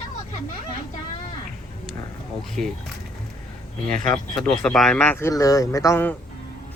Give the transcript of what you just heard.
ค่ะแม่ ได้จ้า โอเค เป็นไงครับ สะดวกสบายมากขึ้นเลย ไม่ต้อง